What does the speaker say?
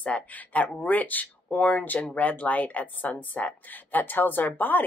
That rich orange and red light at sunset. That tells our body.